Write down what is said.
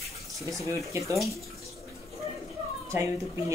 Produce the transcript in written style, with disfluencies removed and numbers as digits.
सुबह सुबह उठ के तो चाय तो पी।